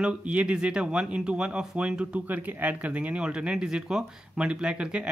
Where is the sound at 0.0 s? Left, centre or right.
Centre.